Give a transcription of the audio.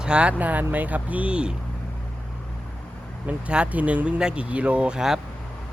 ชาร์จนานไหมครับพี่ มันชาร์จทีนึงวิ่งได้กี่กิโลครับ?